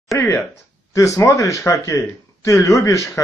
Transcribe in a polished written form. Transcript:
Привет! Ты смотришь хоккей? Ты любишь хоккей?